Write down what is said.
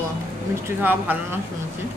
মিষ্টি খাওয়া ভালো না শুনেছি।